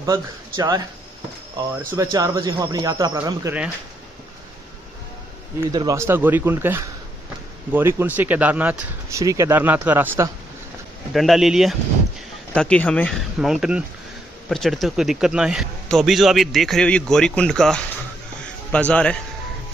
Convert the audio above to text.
लगभग 4 और सुबह 4 बजे हम अपनी यात्रा प्रारंभ कर रहे हैं। ये इधर रास्ता गौरीकुंड का है, गौरीकुंड से केदारनाथ, श्री केदारनाथ का रास्ता। डंडा ले लिया ताकि हमें माउंटेन पर चढ़ते हुए कोई दिक्कत ना आए। तो अभी जो आप ये देख रहे हो ये गौरीकुंड का बाज़ार है।